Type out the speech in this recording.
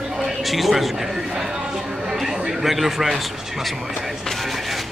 Cheese fries are good. Regular fries, not so much.